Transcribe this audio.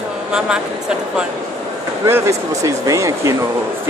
Uma máquina, de certa forma. É a primeira vez que vocês vêm aqui no